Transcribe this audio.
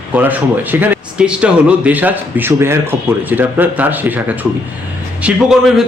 করার সময়। সেখানে স্কেচটা হলো দেশ আজ বিশ্ববেহায়ের খপ্পরে, যেটা আপনার তার শেষ আঁকা ছবি। শিল্পকর্মের ভেতর।